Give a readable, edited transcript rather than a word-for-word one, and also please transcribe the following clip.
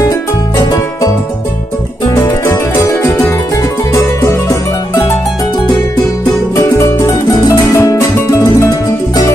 (no speech)